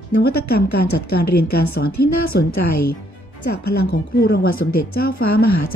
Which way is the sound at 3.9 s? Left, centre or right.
Left.